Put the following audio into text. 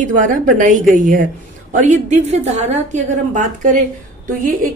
द्वारा बनाई गई है। और ये दिव्य धारा की अगर हम बात करें तो ये एक